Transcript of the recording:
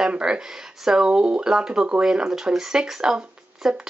September. So a lot of people go in on the 26th of September.